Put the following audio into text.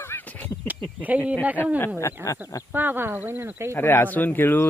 काही नका म्हणू बाई, असं पहा भावा बहिणीनं काही. अरे हसून खेळून.